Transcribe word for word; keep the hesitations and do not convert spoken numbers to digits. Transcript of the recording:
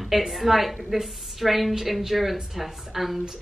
It's Yeah. like this strange endurance test, and